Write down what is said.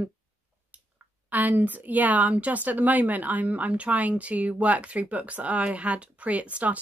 And yeah, I'm just at the moment, I'm trying to work through books that I had started.